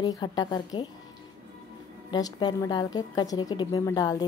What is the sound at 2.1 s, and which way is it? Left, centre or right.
A woman's voice, centre.